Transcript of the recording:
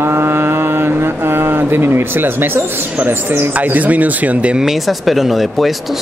¿Van a disminuirse las mesas para este? Hay disminución de mesas, pero no de puestos.